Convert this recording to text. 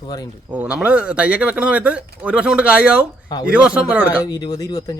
പറയുന്നുണ്ട്. ഓ, നമ്മള് തയ്യൊക്കെ വെക്കണ സമയത്ത് ഒരു വർഷം കൊണ്ട് കായാവും, 20 വർഷം വിളവെടുക്കാം. 20-25.